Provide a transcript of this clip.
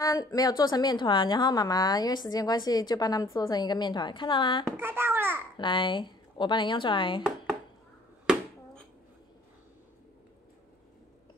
没有做成面团，然后妈妈因为时间关系就帮他们做成一个面团，看到吗？看到了。来，我帮你用出来。